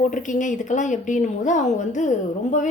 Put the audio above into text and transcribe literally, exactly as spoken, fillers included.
போட்டிருக்கீங்க, இதுக்கெல்லாம் எப்படின்னும் போது அவங்க வந்து ரொம்பவே.